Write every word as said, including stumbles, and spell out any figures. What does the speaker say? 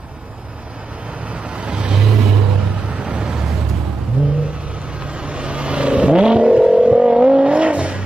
(no speech)